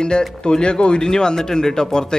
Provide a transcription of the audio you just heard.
ഇതിന്റെ തൊലിയൊക്കെ ഉരിഞ്ഞ് വന്നിട്ടുണ്ട് കേട്ടോ പുറത്തേക്ക്.